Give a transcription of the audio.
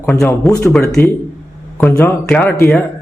கொஞ்சம் பூஸ்ட் படுத்தி கொஞ்சம் கிளாரிட்டியை